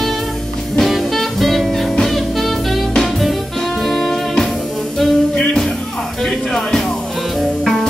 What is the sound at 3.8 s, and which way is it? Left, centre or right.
Music, centre.